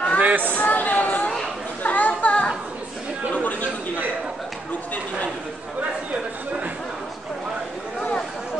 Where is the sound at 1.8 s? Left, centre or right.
Left.